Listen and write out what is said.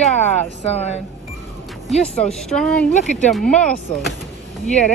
Job, son. You're so strong. Look at the muscles. Yeah.